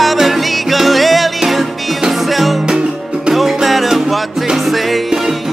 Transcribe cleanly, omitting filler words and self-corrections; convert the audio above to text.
I'm a legal alien, be yourself, no matter what they say.